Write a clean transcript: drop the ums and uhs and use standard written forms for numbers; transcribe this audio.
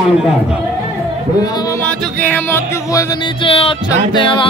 हम आ चुके हैं मौत के कुएं से नीचे और चलते हैं।